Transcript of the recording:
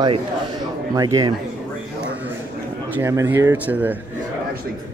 My game. Jamming here to the.